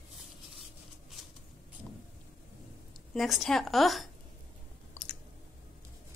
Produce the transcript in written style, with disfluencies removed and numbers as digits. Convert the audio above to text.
Next है अह।